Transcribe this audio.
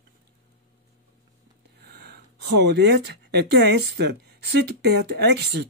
Hold it against the seatbelt exit.